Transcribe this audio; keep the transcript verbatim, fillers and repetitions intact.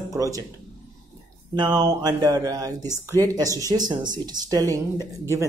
Project. Now under uh, this create associations, it is telling given.